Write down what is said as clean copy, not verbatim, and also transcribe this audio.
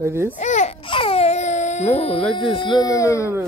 Like this? No, like this. No, no, no, no, no.